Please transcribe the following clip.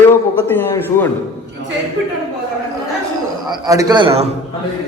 പൊക്കത്ത് ഞാൻ ഷൂ കണ്ടു. അടുക്കളയിലാണോ?